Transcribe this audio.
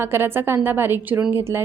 आकाराचा कांदा बारीक चिरून घेतला आहे.